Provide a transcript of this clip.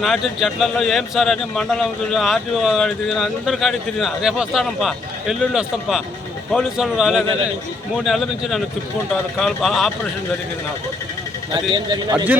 నాటిన చెట్లలో ఏం సార్ అని మండలం ఆర్టీఓ కాడికి తిరిగిన, అందరి కాడికి తిరిగిన, రేపు వస్తానంపా, ఎల్లుండి వస్తాంపా, పోలీసు వాళ్ళు రాలేదని 3 నెలల నుంచి నన్ను తిప్పుకుంటారు. కాలు ఆపరేషన్ జరిగింది నాకు. అర్జీలు.